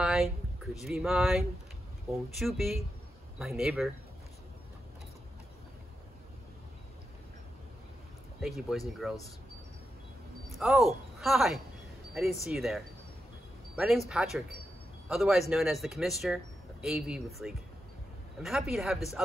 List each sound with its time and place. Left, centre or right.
0.0 s a sound: centre
0.8 s speech: centre
8.4 s speech: centre
10.5 s speech: centre